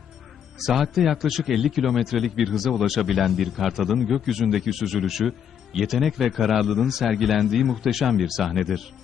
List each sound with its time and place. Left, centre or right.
0.6 s a man's voice: centre